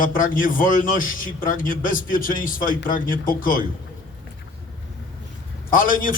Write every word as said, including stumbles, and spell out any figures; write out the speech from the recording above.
Pragnie wolności, pragnie bezpieczeństwa i pragnie pokoju. Ale nie